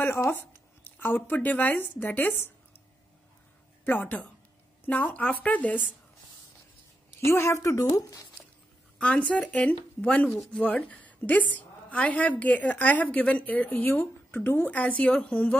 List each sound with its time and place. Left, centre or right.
0.2 s speech: left
3.8 s a woman's voice: left
7.2 s a woman's voice: left
8.9 s a woman's voice: centre